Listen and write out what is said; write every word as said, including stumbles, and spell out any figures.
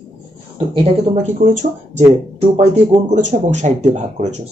তো এটাকে তোমরা কি করেছো যে টু পাই দিয়ে গুণ করেছো এবং ষাট দিয়ে ভাগ করেছো।